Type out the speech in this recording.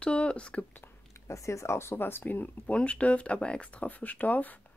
Es gibt, das hier ist auch sowas wie ein Buntstift, aber extra für Stoff.